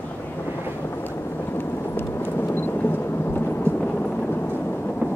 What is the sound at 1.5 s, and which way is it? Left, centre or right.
Thunder, left.